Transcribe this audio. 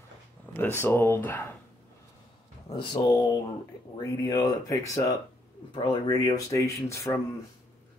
This old radio that picks up probably radio stations from